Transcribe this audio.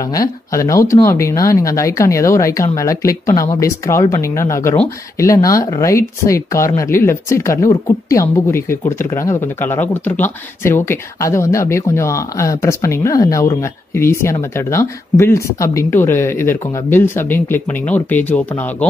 அதை நவுத்தணும் அப்படின்னா நீங்கள் அந்த ஐக்கான் ஏதோ ஒரு ஐக்கான் மேலே கிளிக் பண்ணாமல் அப்படியே ஸ்க்ரால் பண்ணிங்கன்னா நகரும். இல்லைன்னா ரைட் சைட் கார்னர்லேயும் லெஃப்ட் சைட் கார்னர்லையும் ஒரு குட்டி அம்புக்குறி கொடுத்துருக்காங்க, அதை கொஞ்சம் கலராக கொடுத்துருக்கலாம். சரி, ஓகே, அதை வந்து அப்படியே கொஞ்சம் ப்ரெஸ் பண்ணிங்கன்னா அது நவருங்க. இது ஈஸியான மெத்தட் தான். பில்ஸ் அப்படின்ட்டு ஒரு இது இருக்குங்க. பில்ஸ் அப்படின்னு கிளிக் பண்ணிங்கன்னா ஒரு பேஜ் ஓப்பன் ஆகும்.